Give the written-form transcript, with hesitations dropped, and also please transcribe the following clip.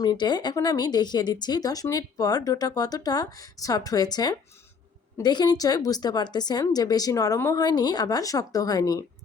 মিনিটে। এখন আমি দেখিয়ে দিচ্ছি 10 মিনিট পর ডোটা কতটা সফট হয়েছে। দেখে নিশ্চয় বুঝতে পারতেছেন যে বেশি নরমও হয়নি, আবার শক্ত হয়নি।